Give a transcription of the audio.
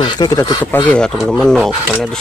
Oke, kita tutup lagi ya teman-teman. No, kita lihat di